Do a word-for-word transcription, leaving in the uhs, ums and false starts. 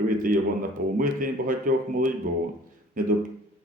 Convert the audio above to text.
Його напоумити багатьох молитьбою. Не.